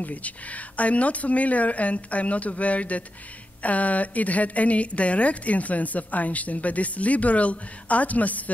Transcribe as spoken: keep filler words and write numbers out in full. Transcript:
I'm not familiar and I'm not aware that uh, it had any direct influence of Einstein, but this liberal atmosphere.